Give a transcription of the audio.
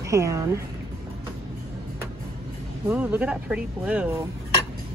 Pan. Ooh, look at that pretty blue.